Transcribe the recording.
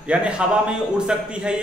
यानी हवा में उड़ सकती है।